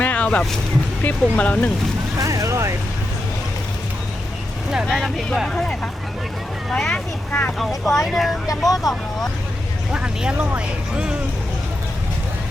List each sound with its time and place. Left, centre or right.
0.0 s vehicle: left
1.0 s speech: centre
2.1 s boat: right
4.9 s speech: centre
7.3 s speech: left
7.6 s speech: centre
8.4 s speech: left
8.8 s speech: centre
9.9 s speech: centre